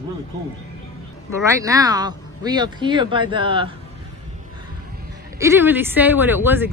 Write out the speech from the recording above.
Really cool. But right now, we up here by the, it didn't really say what it was.